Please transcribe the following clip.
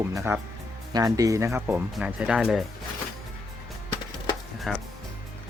นะครับ งานดีนะครับผมงานใช้ได้เลย นะครับ